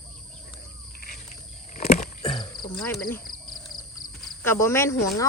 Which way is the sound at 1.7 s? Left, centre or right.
Left.